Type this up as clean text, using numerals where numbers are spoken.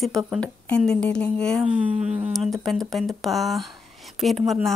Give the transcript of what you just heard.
സിപ്പപ്പുണ്ട്. എന്തിന്റെ ഇല്ലെങ്കിൽ എന്തപ്പാ പേര് മറന്നാ.